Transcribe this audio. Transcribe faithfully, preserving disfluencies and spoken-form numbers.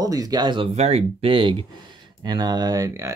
All these guys are very big, and uh,